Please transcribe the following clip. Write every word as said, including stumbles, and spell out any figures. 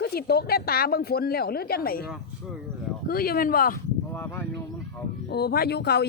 คือสิตกได้ตาเบิ่งฝนแล้วหรือจังได คืออยู่แล้ว คืออยู่แม่นบ่ เพราะว่าพายุมันเข้าอีก โอ้พายุเข้า